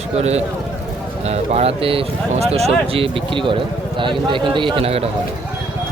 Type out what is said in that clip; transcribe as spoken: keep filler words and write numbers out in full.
করে পাড়াতে সমস্ত সবজি বিক্রি করে, তারা কিন্তু এখান থেকেই কেনাকাটা করে।